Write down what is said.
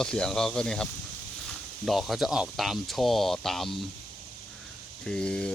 เสียงเขาก็นี่ครับ ดอกเขาจะออกตามช่อตาม คือ